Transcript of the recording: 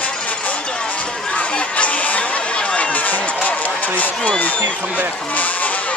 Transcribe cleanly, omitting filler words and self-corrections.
If they score, we can't come back from that.